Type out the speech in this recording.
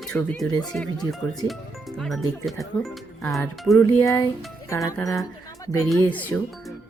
ছবি তুলেছি, ভিডিও করেছি, তোমরা দেখতে থাকো। আর পুরুলিয়ায় কারা কারা বেরিয়ে এসছো?